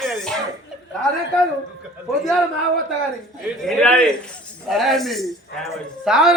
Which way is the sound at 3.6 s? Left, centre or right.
Centre.